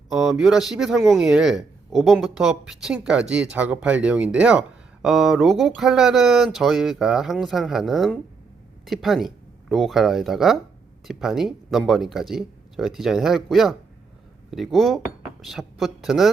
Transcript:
미우라 CB301 5번부터 피칭까지 작업할 내용인데요. 로고 칼라는 저희가 항상 하는 티파니 로고 칼라에다가 티파니 넘버링까지 저희가 디자인하였고요. 그리고 샤프트는